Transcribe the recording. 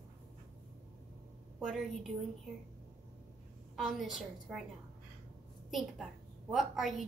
What are you doing here? On this earth right now? Think about it. What are you